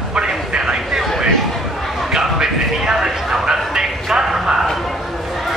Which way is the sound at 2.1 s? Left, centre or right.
Centre.